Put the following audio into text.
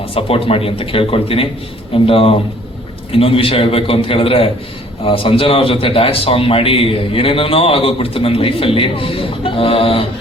Support ಮಾಡಿ ಅಂತ ಕೇಳ್ಕೊಳ್ತೀನಿ. ಆ್ಯಂಡ್ ಇನ್ನೊಂದು ವಿಷಯ ಹೇಳಬೇಕು ಅಂತ ಹೇಳಿದ್ರೆ, ಸಂಜನಾ ಅವ್ರ ಜೊತೆ ಡ್ಯಾಶ್ ಸಾಂಗ್ ಮಾಡಿ ಏನೇನೋ ಆಗೋಗ್ಬಿಡ್ತು ನನ್ನ ಲೈಫಲ್ಲಿ.